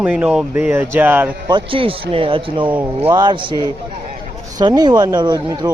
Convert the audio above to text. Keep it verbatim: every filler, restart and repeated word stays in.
મહિનો બે હજાર પચીસને આજનો વાર છે શનિવારના રોજ મિત્રો.